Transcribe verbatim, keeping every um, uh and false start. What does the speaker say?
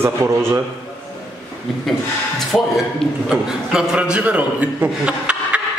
Zaporoże. Twoje. Na prawdziwe rogi.